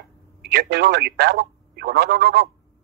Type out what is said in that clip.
¿Y qué te digo la guitarra? Dijo, no, no, no, no.